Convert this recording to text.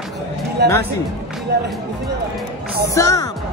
Nasi. Sap.